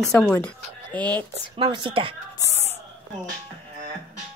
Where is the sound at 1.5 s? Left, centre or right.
Centre.